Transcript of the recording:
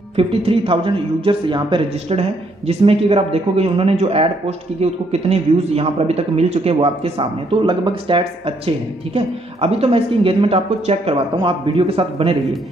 53,000 users यहाँ पे registered हैं, जिसमें कि अगर आप देखोगे उन्होंने जो ऐड पोस्ट की गई उसको कितने व्यूज़ यहाँ पर अभी तक मिल चुके हैं वो आपके सामने। तो लगभग स्टैट्स अच्छे हैं, ठीक है। अभी तो मैं इसकी इंगेजमेंट आपको चेक करवाता हूँ, आप वीडियो के साथ बने रहिए।